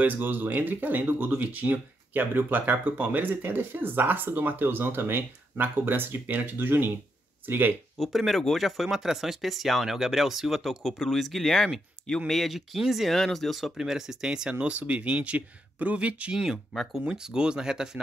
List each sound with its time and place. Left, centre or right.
0.0 s speech: right
8.0 s speech: centre
16.7 s speech: centre
17.0 s speech: centre